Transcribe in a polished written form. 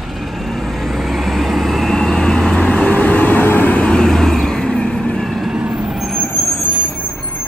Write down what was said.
(no speech)